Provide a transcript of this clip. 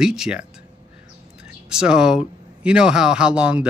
Yet. So you know how long